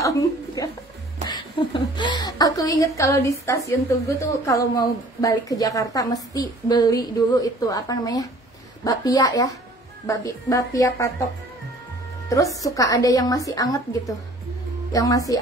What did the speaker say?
Aku inget kalau di stasiun Tugu tuh kalau mau balik ke Jakarta mesti beli dulu itu apa namanya, bakpia ya, bakpia patok. Terus suka ada yang masih anget gitu, yang masih